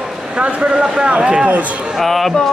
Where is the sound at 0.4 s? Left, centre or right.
Right.